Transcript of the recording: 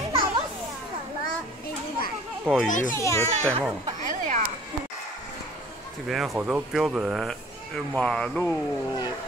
宝宝死了。鲍鱼和玳瑁。白的呀。这边有好多标本，马路。